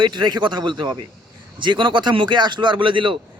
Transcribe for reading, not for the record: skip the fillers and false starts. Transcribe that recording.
Wait রেখে কথা বলতে হবে। যে কোনো কথা মুখে আসলো আর বলে দিল।